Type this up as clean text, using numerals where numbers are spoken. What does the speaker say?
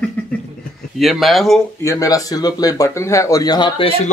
ये मैं हूँ, ये मेरा silver play button है और यहाँ पे सिल्वर।